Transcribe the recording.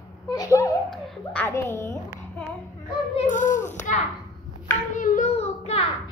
Ade. Kami muka. Kami muka.